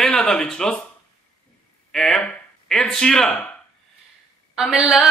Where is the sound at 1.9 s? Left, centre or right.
Centre.